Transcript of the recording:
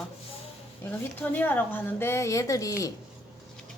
얘가 휘토니아라고 하는데 얘들이.